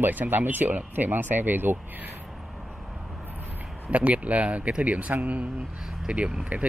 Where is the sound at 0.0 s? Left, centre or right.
Right.